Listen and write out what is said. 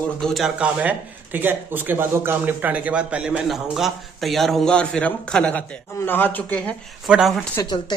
और दो चार काम है, ठीक है। उसके बाद वो काम निपटाने के बाद पहले मैं नहाऊंगा, तैयार होऊंगा और फिर हम खाना खाते हैं। हम नहा चुके हैं, फटाफट से चलते।